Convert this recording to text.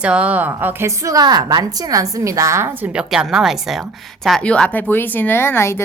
개수가 많지는 않습니다. 지금 몇 개 안 남아 있어요. 자, 요 앞에 보이시는 아이들.